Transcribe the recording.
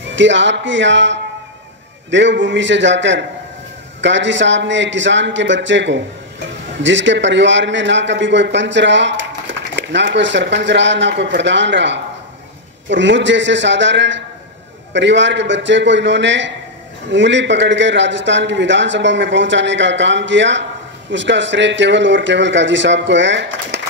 कि आपकी यहाँ देवभूमि से जाकर काजी साहब ने एक किसान के बच्चे को, जिसके परिवार में ना कभी कोई पंच रहा, ना कोई सरपंच रहा, ना कोई प्रधान रहा, और मुझ जैसे साधारण परिवार के बच्चे को इन्होंने उंगली पकड़कर राजस्थान की विधानसभा में पहुंचाने का काम किया, उसका श्रेय केवल और केवल काजी साहब को है।